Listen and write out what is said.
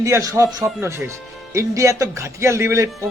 ইন্ডিয়ার সব স্বপ্ন শেষ। ইন্ডিয়া এত ঘাটিয়া লেভেলের।